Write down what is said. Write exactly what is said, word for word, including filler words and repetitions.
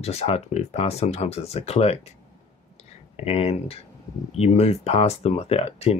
Just hard to move past. Sometimes it's a click and you move past them without